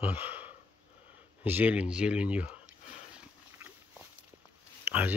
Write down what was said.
Зелень зеленью. А